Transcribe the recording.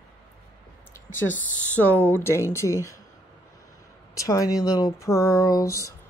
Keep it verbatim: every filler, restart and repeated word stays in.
Just so dainty. Tiny little pearls.